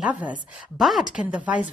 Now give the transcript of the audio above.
Lovers, but can the vice